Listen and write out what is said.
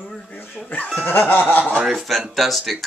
Are fantastic.